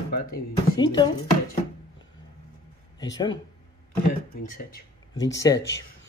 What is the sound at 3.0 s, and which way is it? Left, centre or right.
Speech, centre.